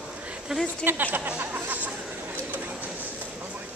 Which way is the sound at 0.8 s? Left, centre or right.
Right.